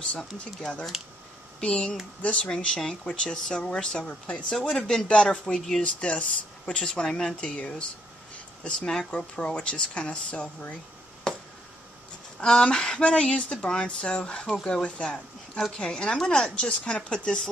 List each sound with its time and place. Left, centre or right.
0.2 s speech: centre
2.6 s speech: centre
11.3 s a sound: centre
12.4 s speech: centre